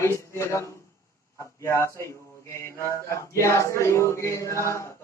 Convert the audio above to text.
స్థిరం. అభ్యాసయోగేన. అభ్యాసయోగేన.